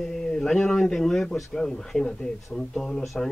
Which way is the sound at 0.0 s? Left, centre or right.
Centre.